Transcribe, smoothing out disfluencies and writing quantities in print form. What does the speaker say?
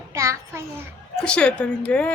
ಖುಷಿ ಆಯ್ತಾ ನಿಂಗೆ?